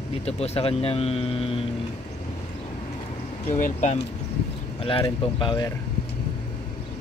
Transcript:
Dito po sa kanyang fuel pump, wala rin pong power.